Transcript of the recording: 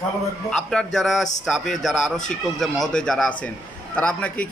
আপনার যারা স্টাফে, যারা আরও শিক্ষক মহোদয় যারা আছেন, তারা আপনাকে